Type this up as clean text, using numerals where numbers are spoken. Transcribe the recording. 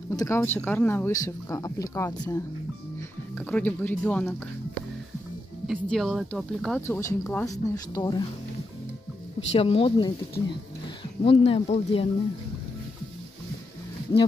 Вот такая вот шикарная вышивка, аппликация. Как вроде бы ребенок сделал эту аппликацию. Очень классные шторы. Вообще модные такие. Модные, обалденные. У меня